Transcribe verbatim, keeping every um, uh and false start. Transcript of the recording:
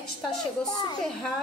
Tá? Chegou super rápido.